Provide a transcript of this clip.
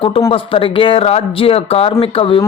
ಕುಟುಂಬಸ್ಥರಿಗೆ ರಾಜ್ಯ ಕಾರ್ಮಿಕ ವಿಮಾ.